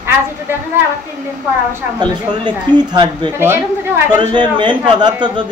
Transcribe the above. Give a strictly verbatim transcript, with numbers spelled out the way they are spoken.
আজ একটু দেখা যায়, আবার তিন দিন পর আবার সামান্য তাহলে শরীরে কি থাকবে? শরীরের মেন পদার্থ যদি।